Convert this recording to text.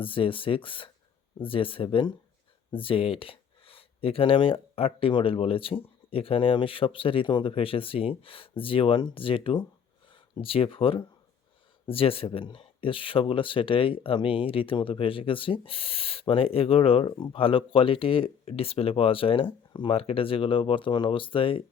J6, J7, J8। এখানে আমি 8টি মডেল বলেছি। এখানে আমি সবচেয়ে রীতিমতো ফেসেছি J1, J2, J4, J7। এর সবগুলো সেটাই আমি রীতিমতো ফেসে গেছি। মানে এগুলোর ভালো কোয়ালিটি ডিসপ্লে পাওয়া যায় না মার্কেটে, যেগুলো বর্তমান অবস্থায়।